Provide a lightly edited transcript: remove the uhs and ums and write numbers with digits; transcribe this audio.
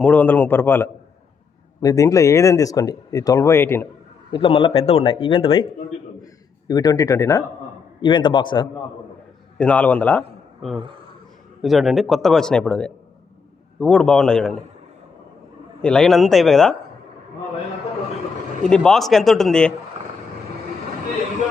330 రూపాయలు. మీరు దీంట్లో ఏదైనా తీసుకోండి. ఇది 12 బై 18. దీంట్లో మళ్ళీ పెద్ద ఉన్నాయి. ఇవి ఎంత బై? ఇవి 20 20నా? ఇవి ఎంత బాక్స్? ఇది 400. ఇవి చూడండి, కొత్తగా వచ్చినాయి ఇప్పుడు అవి. ఇవి కూడా బాగున్నాయి చూడండి. ఈ లైన్ అంతా ఇవే కదా. ఇది బాక్స్కి ఎంత ఉంటుంది?